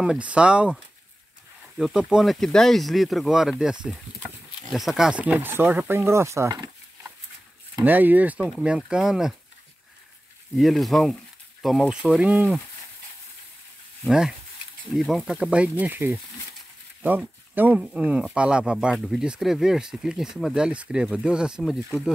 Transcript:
De sal. Eu tô pondo aqui 10 litros agora dessa casquinha de soja para engrossar, né? E eles estão comendo cana. E eles vão tomar o sorinho, né? E vão ficar com a barriguinha cheia. Então, tem uma palavra abaixo do vídeo, inscrever-se, clique em cima dela e escreva. Deus acima de tudo, Deus.